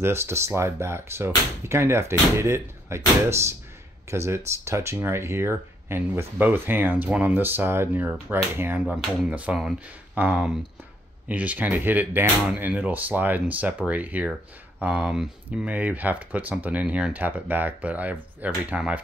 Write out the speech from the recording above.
This to slide back. So you kind of have to hit it like this because it's touching right here, and with both hands, one on this side and your right hand, I'm holding the phone, you just kind of hit it down and it'll slide and separate here. You may have to put something in here and tap it back, but every time I've